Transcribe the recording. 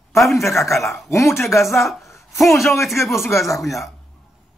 Pa vin fè kaka la. Ou moute gaz la, fon jan retire pye w sou gaz la kounya.